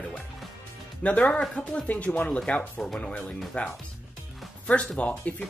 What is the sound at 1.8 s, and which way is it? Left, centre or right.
Speech, left.